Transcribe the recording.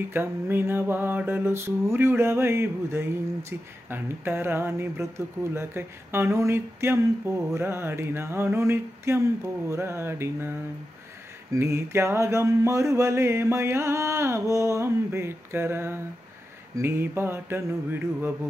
కమ్మిన వాడలు సూర్యుడవై ఉదయించి అంటరాని బ్రతుకులకై అనునిత్యం పోరాడిన, అనునిత్యం పోరాడిన. నీ త్యాగం మరువలేమయా ఓ అంబేడ్కరా, నీ బాటను విడువబో.